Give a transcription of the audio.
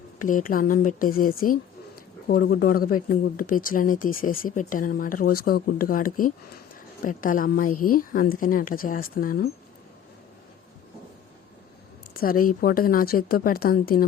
ప్లేట్లో అన్నం పెట్టేసేసి కోడిగుడ్డు ఉడకబెట్టిన గుడ్డు పెచ్చులన్నీ తీసేసి పెట్టాను అనమాట. రోజుకు ఒక గుడ్డు కాడికి పెట్టాలి అమ్మాయికి, అందుకని అట్లా చేస్తున్నాను. సరే, ఈ పూటకి నా చేతితో పెడతాను తిన.